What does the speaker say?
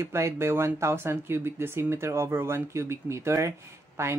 Multiplied by 1,000 cubic decimeter over 1 cubic meter times.